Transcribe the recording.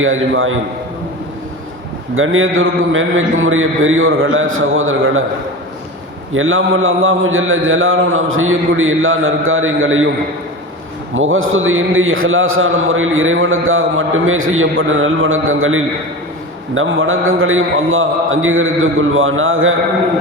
அஜ்மாயின். கண்ணியத்திற்கும் மேன்மைக்கும் உரிய பெரியோர்களை, சகோதரர்களை, எல்லாம் வல்ல அல்லாஹு ஜல்ல ஜலாலும் நாம் செய்யக்கூடிய எல்லா நற்காரியங்களையும் முகஸ்துதியின்றி இஹ்லாசான முறையில் இறைவனுக்காக மட்டுமே செய்யப்பட்ட நல்வணக்கங்களில் நம் வணக்கங்களையும் அல்லாஹ் அங்கீகரித்துக் கொள்வானாக.